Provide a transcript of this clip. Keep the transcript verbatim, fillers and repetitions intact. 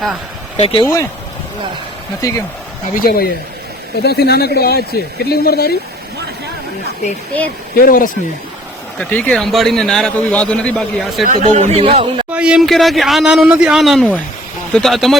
કઈ કેવું હે? નથી કેવું. આ બીજા ભાઈ હે. બધાથી નાનકડો આ જ છે. કેટલી ઉંમર તારી? તેર વર્ષની. તો ઠીક હે, અંબાડીને નારા તો બી વાંધો નથી, બાકી આ સાઈડ તો બહુ ઊંડું હોય. ભાઈ એમ કે કે આ નાનો નથી, આ નાનો હોય તો ત- તમારી.